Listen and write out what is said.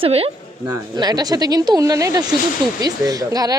ভাইয়া? না। না, এটার সাথে কিন্তু উন্না নেই, এটা শুধু টু পিস। ঘাড়ার।